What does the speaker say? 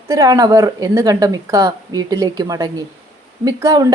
ശക്തരാണവർ എന്ന് കണ്ട മിക്ക വീട്ടിലേക്ക് മടങ്ങി. മിക്ക.